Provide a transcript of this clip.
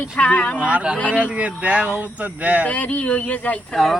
দেখ অবস্থা দেখ। দেরি হয়ে যাইতে।